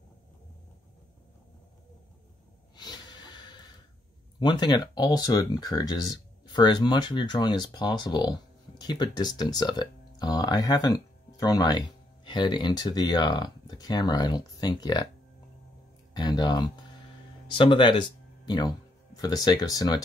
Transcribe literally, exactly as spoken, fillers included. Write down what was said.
One thing I'd also encourage is, for as much of your drawing as possible, keep a distance of it. Uh, I haven't thrown my head into the, uh, the camera, I don't think, yet. And um, some of that is, you know, for the sake of cinematography.